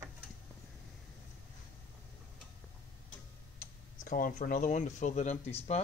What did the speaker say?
Let's call on for another one to fill that empty spot.